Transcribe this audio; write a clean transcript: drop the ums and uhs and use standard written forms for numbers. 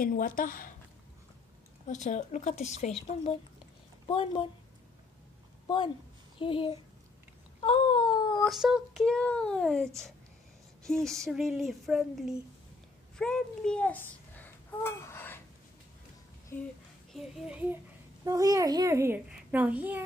In water. Also, look at his face. Bon, bon. Bon, bon. Bon. Here, here. Oh, so cute. He's really friendly. Friendly as. Oh. Here, here, here, here. No, here, here, here. No, here.